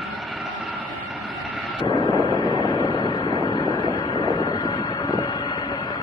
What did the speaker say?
(no speech)